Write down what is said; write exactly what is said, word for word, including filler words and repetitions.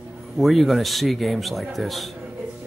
Where are you gonna see games like this?